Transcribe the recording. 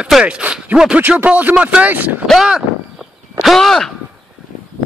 Face? You want to put your balls in my face? Huh? Huh?